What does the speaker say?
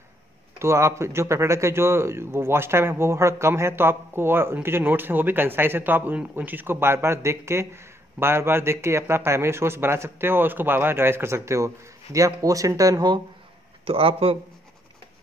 तो आप जो प्रेपराइटर के जो वो वॉच टाइम है वो थोड़ा कम है, तो आपको और उनके जो नोट्स हैं वो भी कंसाइज है, तो आप उन चीज़ को बार बार देख के अपना प्राइमरी सोर्स बना सकते हो और उसको बार बार रिवाइज कर सकते हो। यदि आप पोस्ट इंटर्न हो तो आप।